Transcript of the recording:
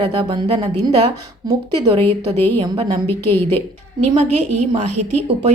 ಬಂಧನದಿಂದ ಮುಕ್ತಿ ದೊರೆಯುತ್ತದೆ ಎಂಬ ನಂಬಿಕೆ ಇದೆ. ನಿಮಗೆ ಈ ಮಾಹಿತಿ.